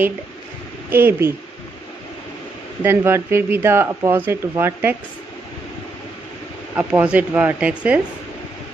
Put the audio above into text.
AB. Then what will be the opposite vertex? Opposite vertex is